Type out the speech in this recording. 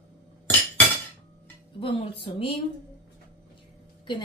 Vă mulțumim că ne